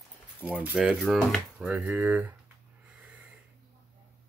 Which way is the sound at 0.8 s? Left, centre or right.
Centre.